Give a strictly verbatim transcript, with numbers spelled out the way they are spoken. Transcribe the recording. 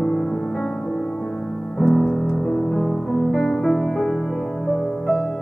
(no speech)